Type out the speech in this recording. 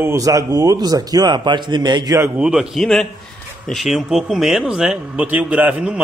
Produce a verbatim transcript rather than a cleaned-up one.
Os agudos aqui, ó, a parte de médio e agudo aqui, né? Deixei um pouco menos, né? Botei o grave no